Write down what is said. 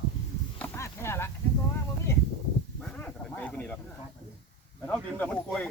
มาแท้ละยังก็ว่าบ่มี มาไปคนนี้แล้ว แต่เราดึงแล้วมันคุย